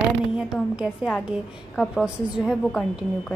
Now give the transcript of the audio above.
नहीं है तो हम कैसे आगे का प्रोसेस जो है वो कंटिन्यू करें।